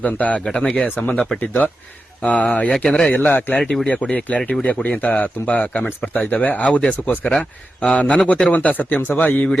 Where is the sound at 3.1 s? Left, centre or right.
Left.